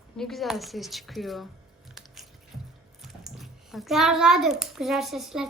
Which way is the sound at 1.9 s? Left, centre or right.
Centre.